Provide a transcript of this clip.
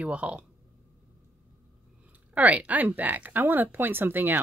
You a haul. All right, I'm back. I want to point something out.